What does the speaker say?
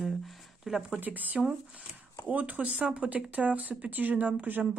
de la protection. Autre saint protecteur, ce petit jeune homme que j'aime